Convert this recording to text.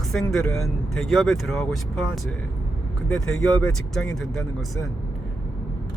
학생들은 대기업에 들어가고 싶어 하지. 근데 대기업의 직장인 된다는 것은.